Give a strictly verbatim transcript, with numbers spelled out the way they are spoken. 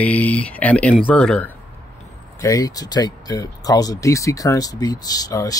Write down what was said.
A an inverter, okay, to take the cause the D C currents to be uh,